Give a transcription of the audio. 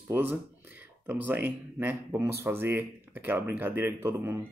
Esposa. Estamos aí, né? Vamos fazer aquela brincadeira que todo mundo